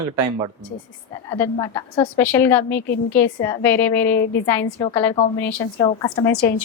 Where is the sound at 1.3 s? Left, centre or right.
Centre.